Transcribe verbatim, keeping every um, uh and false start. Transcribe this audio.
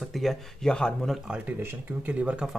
सकती है या हार्मोनल अल्टरेशन, क्योंकि लीवर का।